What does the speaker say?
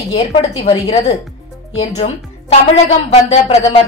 ஏற்படுத்தி வருகிறது என்றும் தமிழகம் வந்த பிரதமர்.